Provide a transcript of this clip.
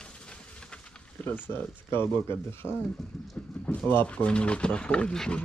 Красавец. Колобок отдыхает. Лапка у него проходит уже.